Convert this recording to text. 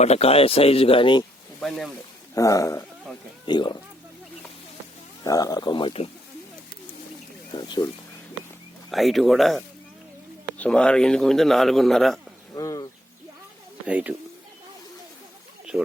కాయ సైజు కానీ ఇబ్బంది ఏం లేదు. ఓకే. ఇగో కొమ్మకి చూడు, హైట్ కూడా సుమారు ఎందుకు ముందు 4.5 హైటు. చూడు.